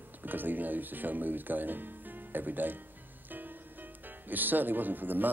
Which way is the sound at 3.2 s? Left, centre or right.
Right.